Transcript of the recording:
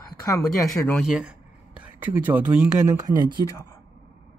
看不见市中心，但这个角度应该能看见机场。